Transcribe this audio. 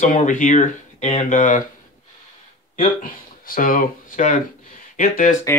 Somewhere over here, and yep. So just gotta get this.